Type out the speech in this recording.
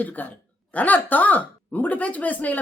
இருக்காரு தானே அர்த்தம். இப்படி பேச்சு பேசுனீங்களா?